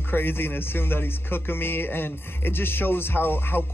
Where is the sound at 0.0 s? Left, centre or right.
Left.